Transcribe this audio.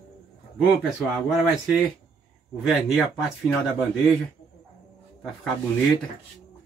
Bom, pessoal, agora vai ser o verniz, a parte final da bandeja, para ficar bonita.